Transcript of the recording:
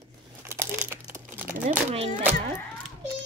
The blind bag.